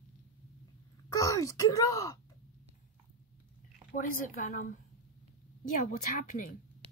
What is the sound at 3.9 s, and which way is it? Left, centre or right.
Speech, left.